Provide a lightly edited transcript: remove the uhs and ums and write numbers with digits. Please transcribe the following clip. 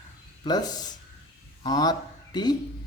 Plus RT.